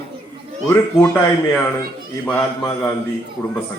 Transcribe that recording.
ഒരു കൂട്ടായ്മയാണ് ഈ മഹാത്മാഗാന്ധി കുടുംബസംഘം.